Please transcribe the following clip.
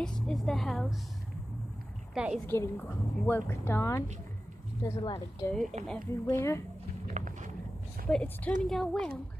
This is the house that is getting worked on. There's a lot of dirt and everywhere, but it's turning out well.